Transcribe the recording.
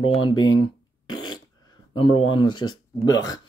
Number one was just, ugh.